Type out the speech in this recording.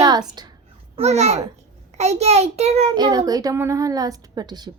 Last মনে হয়। এই দেখো, এটা মনে হয় লাস্ট পাটিসাপটা।